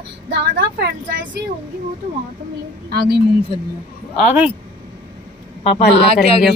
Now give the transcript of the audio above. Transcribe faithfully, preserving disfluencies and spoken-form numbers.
जहाँ जहाँ फ्रेंचाइजी होंगी वो तो वहाँ तो मिलेंगी। आ गई मूंगफलियाँ। आ गई, पापा अल्लाह करेंगे।